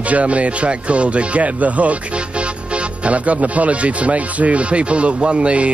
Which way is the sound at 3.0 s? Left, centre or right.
Right.